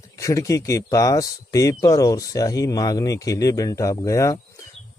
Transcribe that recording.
खिड़की के पास पेपर और स्याही मांगने के लिए बेंटाप गया।